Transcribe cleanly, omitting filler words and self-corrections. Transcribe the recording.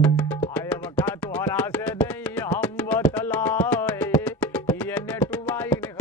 आयब का तोहरा से नहीं हम बतलाए, ये नेटुबाइन।